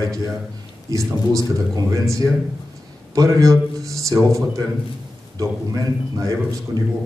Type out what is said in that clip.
Ја Истанбулската конвенција, првиот сеопфатен документ на европско ниво.